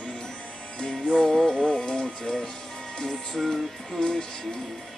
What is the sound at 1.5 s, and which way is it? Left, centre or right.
Music, left.